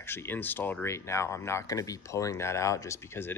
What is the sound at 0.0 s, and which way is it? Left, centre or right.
Speech, centre.